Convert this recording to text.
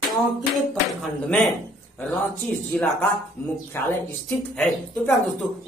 कांके प्रखंड में रांची जिला का मुख्यालय स्थित है। तो प्यारे दोस्तों,